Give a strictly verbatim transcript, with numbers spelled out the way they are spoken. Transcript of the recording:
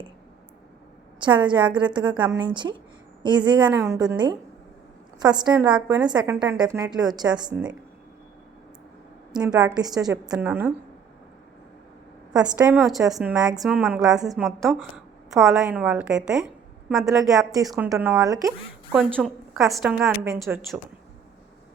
చాలా జాగ్రత్తగా గమనించి ఈజీగానే ఉంటుంది. ఫస్ట్ టైం రాకపోయినా second time definitely వచ్చేస్తుంది. నేను ప్రాక్టీస్తో చెప్తున్నాను. ఫస్ట్ టైమే వచ్చేస్తుంది మ్యాక్సిమం మన క్లాసెస్ మొత్తం ఫాలో అయిన వాళ్ళకైతే. మధ్యలో గ్యాప్ తీసుకుంటున్న వాళ్ళకి కొంచెం కష్టంగా అనిపించవచ్చు.